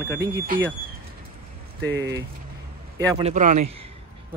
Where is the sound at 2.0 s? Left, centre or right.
Centre.